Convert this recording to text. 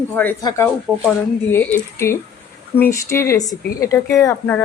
ঘরে থাকা উপকরণ দিয়ে একটি মিষ্টির রেসিপি। এটাকে আপনারা